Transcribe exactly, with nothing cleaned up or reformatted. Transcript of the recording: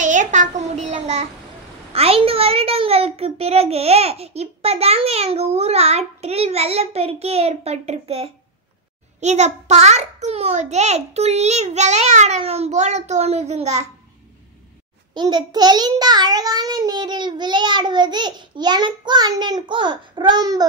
பார்க்க முடியலங்க. ஐந்து வருடங்களுக்கு பிறகு இப்பதாங்க எங்க ஊர் ஆற்றில் வெள்ளப்பெருக்கு ஏற்பட்டிருக்கு. இதை பார்க்கும் போதே துள்ளி விளையாடணும் போல தோணுதுங்க. இந்த தெளிந்த அழகான நீரில் விளையாடுவது எனக்கும் அண்ணனுக்கும் ரொம்ப.